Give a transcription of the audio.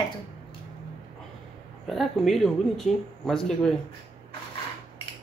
Caraca, o milho, bonitinho. Mas o que que vem?